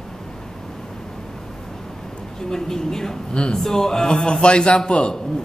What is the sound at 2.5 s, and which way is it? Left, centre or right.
Speech, centre.